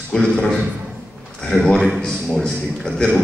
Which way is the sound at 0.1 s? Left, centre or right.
Centre.